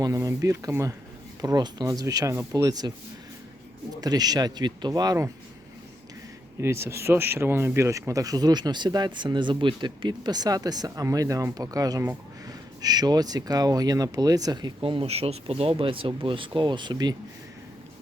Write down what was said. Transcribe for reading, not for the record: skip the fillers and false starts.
Червоними бірками. Просто надзвичайно полиці тріщать від товару. І дивіться, все з червоними бірочками. Так що зручно всідайтеся, не забудьте підписатися, а ми йдемо вам покажемо, що цікавого є на полицях і кому що сподобається, обов'язково собі.